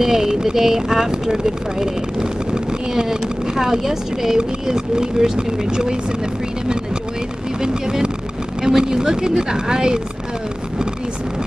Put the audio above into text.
The day after Good Friday, and how yesterday we as believers can rejoice in the freedom and the joy that we've been given. And when you look into the eyes of these